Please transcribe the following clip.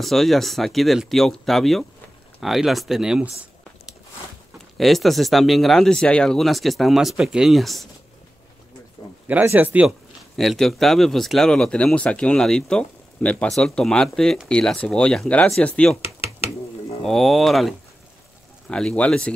Las ollas aquí del tío Octavio, ahí las tenemos. Estas están bien grandes y hay algunas que están más pequeñas. Gracias, tío. El tío Octavio, pues claro, lo tenemos aquí a un ladito. Me pasó el tomate y la cebolla. Gracias, tío. Órale. Al igual le